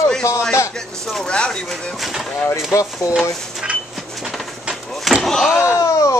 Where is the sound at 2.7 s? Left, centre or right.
Left.